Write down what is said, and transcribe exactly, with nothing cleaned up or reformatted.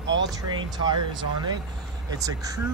All-terrain tires on it. It's a crew.